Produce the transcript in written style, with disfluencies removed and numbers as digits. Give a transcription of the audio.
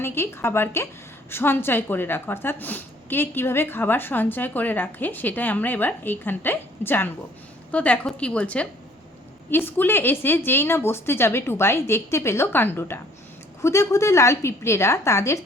কি খাবারকে সঞ্চয় করে রাখা, অর্থাৎ কে কীভাবে খাবার সঞ্চয় করে রাখে সেটাই আমরা এবার এইখানটায় জানবো। তো দেখো কি বলছে, স্কুলে এসে যেই না বসতে যাবে টুবাই, দেখতে পেল কাণ্ডটা। খুদে খুদে লাল পিঁপড়েরা তাদের